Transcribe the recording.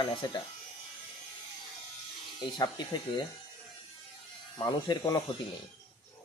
ন্যাসেটা। এই সাপটি থেকে মানুষের কোনো ক্ষতি নেই।